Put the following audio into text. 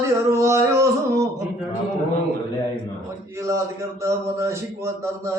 ડેરો આવ્યો છું. વકીલાત કરતા મને શીખવતરના.